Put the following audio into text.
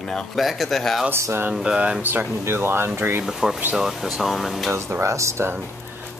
Now. Back at the house, and I'm starting to do laundry before Priscilla comes home and does the rest. And